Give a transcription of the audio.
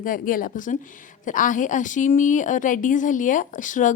गेल्यापासून. तर आहे अशी मी रेडी झाली आहे. श्रग.